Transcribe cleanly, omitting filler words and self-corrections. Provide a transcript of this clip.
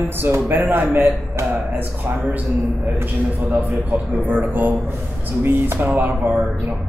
So Ben and I met as climbers in a gym in Philadelphia called GoVertical. So we spent a lot of our,